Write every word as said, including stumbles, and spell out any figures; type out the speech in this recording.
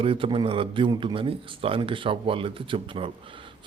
విపరీతమైన రద్దీ ఉంటుందని స్థానిక షాప్ వాళ్ళు అయితే చెప్తున్నారు.